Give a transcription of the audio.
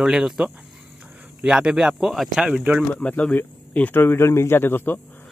है दोस्तों। तो यहाँ पे भी आपको अच्छा विड्रॉल मतलब इंस्टॉल विड्रॉल मिल जाते हैं दोस्तों।